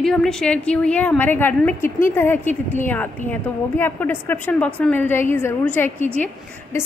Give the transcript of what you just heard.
Video हमने share की हुई है हमारे गार्डन में कितनी तरह की तितलियाँ आती हैं, तो वो भी आपको डिस्क्रिप्शन बॉक्स में मिल जाएगी, ज़रूर चेक कीजिए।